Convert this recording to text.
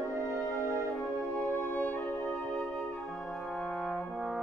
(no speech)